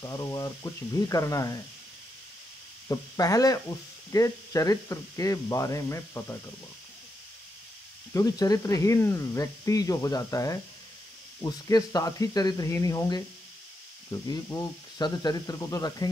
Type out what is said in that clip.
कारोबार कुछ भी करना है तो पहले उसके चरित्र के बारे में पता करो आप, क्योंकि चरित्रहीन व्यक्ति जो हो जाता है उसके साथी चरित्रहीन ही होंगे, क्योंकि वो सदचरित्र को तो रखेंगे।